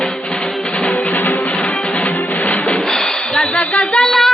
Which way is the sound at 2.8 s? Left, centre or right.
Centre.